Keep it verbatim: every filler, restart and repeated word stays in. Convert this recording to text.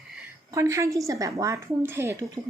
ค่อนข้างที่จะแบบว่าทุ่มเททุกๆ